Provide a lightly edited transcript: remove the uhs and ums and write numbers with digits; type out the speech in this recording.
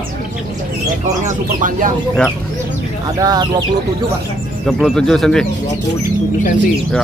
Ekornya super panjang. Ya. Ada 27, Pak. 27 cm. 27 cm. Ya.